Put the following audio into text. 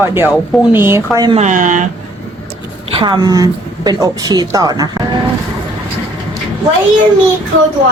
เดี๋ยวพรุ่งนี้ค่อยมาทำเป็นอบชีสต่อนะคะ What do you mean cold?